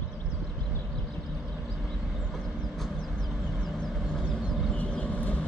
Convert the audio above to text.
(no speech)